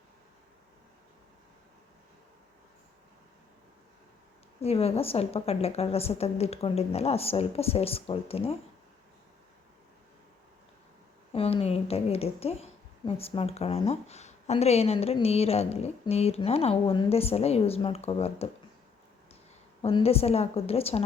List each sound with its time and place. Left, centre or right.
4.6 s speech: left
11.3 s speech: left
19.8 s speech: left